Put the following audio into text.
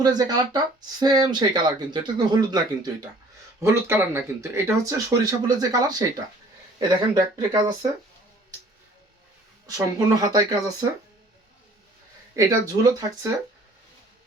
ফুলের যে কালারটা সেম সেই কালার কিন্তু, এটা কিন্তু হলুদ না, কিন্তু এটা হলুদ কালার না, কিন্তু এটা হচ্ছে সরিষা ফুলের যে কালার সেইটা। এই দেখেন ব্যাক পিঠে কাজ আছে, সম্পূর্ণ হাতায় কাজ আছে, এটা ঝুলও থাকছে।